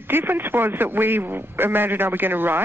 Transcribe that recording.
Difference was that Amanda and I were going to write.